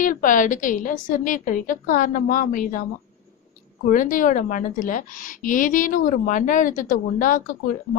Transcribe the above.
படுக்கையில சிறுநீர் கழிக்க காரணமா அமையுதாமா. குழந்தையோட மனதுல ஏதேனும் ஒரு மன அழுத்தத்தை உண்டாக்க.